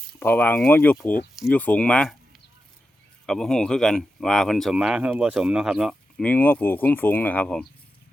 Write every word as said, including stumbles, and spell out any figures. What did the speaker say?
เพราะว่างัวอยู่ผูอยู่ฝูงมา กับบ่ฮู้คือกันว่าเพิ่นสมมาหรือบ่สมเนาะครับเนาะมีงัวผูคุ้มฝูงนะครับผม